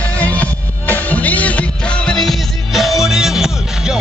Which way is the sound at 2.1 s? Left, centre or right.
Centre.